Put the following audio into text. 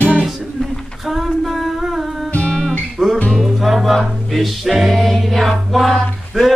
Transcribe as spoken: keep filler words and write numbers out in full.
Baruch haba b'shem Yahweh.